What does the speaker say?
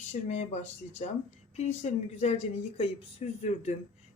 Pişirmeye başlayacağım. Pirinçlerimi güzelce yıkayıp süzdürdüm.